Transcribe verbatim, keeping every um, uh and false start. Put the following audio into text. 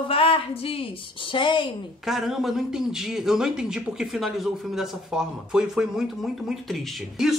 Covardes! Shame! Caramba, não entendi. Eu não entendi porque finalizou o filme dessa forma. Foi, foi muito, muito, muito triste. Isso.